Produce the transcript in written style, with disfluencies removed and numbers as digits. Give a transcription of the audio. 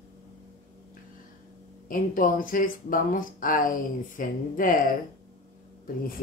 Entonces vamos a encender.